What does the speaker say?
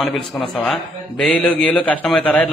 అని పిలుచుకుని వస్తావా? బెయిలు గీలు కష్టమవుతారా ఇట్లా?